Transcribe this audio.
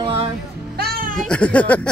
Bye.